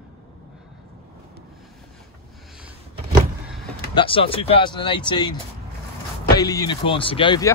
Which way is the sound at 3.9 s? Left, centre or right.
Centre.